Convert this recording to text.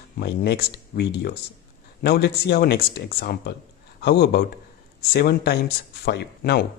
my next videos. Now let's see our next example. How about 7 times 5? Now